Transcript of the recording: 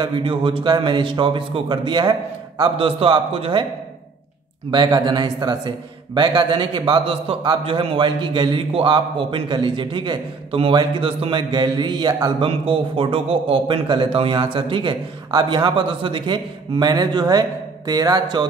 Video हो चुका है, मैंने स्टॉप इसको कर दिया है। अब दोस्तों आपको जो है बैक आ जाना है इस तरह से। बैक आ जाने के बाद दोस्तों आप जो है मोबाइल की गैलरी को आप ओपन कर लीजिए, ठीक है। तो मोबाइल की दोस्तों मैं गैलरी या एल्बम को, फोटो को ओपन कर लेता हूँ यहाँ से, ठीक है। अब यहाँ पर दोस्तों देखिए मैंने जो है 13, 14।